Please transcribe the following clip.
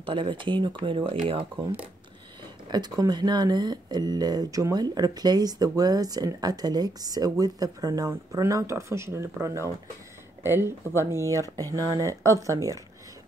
طلبتي، نكمل وإياكم. عندكم هنا الجمل: replace the words in italics with the pronoun. Pronoun، تعرفون شنو ال pronoun؟ الضمير. هنا الضمير.